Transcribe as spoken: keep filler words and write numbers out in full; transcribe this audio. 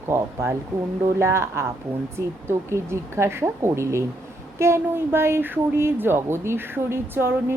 কপালকুণ্ডলা আপন চিত্তকে জিজ্ঞাসা করিলেন, কেনই বা এ শরীর জগদীশ্বরীর চরণে।